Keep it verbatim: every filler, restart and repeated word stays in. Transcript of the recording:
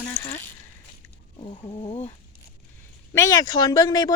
นะคะ โอ้โห แม่อยากถอนเบิ้งได้บ่?